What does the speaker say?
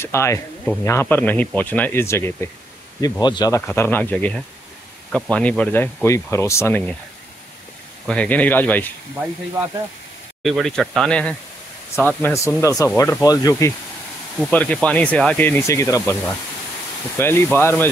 आए तो यहाँ पर नहीं पहुँचना है इस जगह पे, ये बहुत ज़्यादा खतरनाक जगह है, कब पानी बढ़ जाए कोई भरोसा नहीं है। कोई है कि नहीं राज भाई? भाई सही बात है। बड़ी बड़ी चट्टानें हैं, साथ में है सुंदर सा वाटरफॉल जो कि ऊपर के पानी से आके नीचे की तरफ बन रहा है। तो पहली बार मैं।